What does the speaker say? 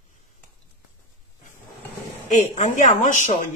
E andiamo a sciogliere.